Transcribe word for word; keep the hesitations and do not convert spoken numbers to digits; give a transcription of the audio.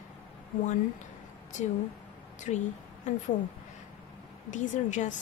One, two, three and four. These are just